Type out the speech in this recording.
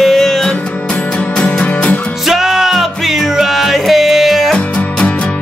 So I'll be right here.